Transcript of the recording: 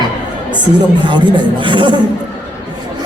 ซื้อรองเท้าที่ไหนวะ